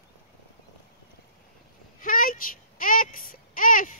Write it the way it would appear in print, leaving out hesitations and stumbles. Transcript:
HXF.